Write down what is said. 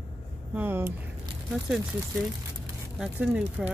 That's interesting. That's a new product.